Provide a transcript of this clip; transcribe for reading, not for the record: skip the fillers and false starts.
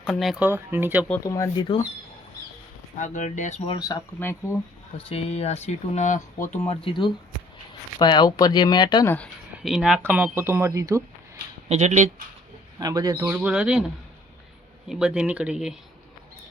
કરી નાખ્યો, નીચે પોતું મારી દીધું, આગળ ડેશબોર્ડ સાફ કરી નાખ્યું, પછી આ સીટુના પોતું મારી દીધું. પછી આ ઉપર જે મેટ હે ને, એના આખામાં પોતું મારી દીધું. એ જેટલી આ બધી ધૂળ બૂળ હતી ને, એ બધી નીકળી ગઈ.